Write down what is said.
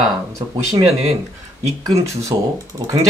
그래서 보시면은 입금 주소 굉장히